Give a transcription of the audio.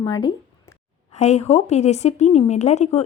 ಮಾಡಿ. I hope ಈ recipe ನಿಮ್ಮೆಲ್ಲರಿಗೂ.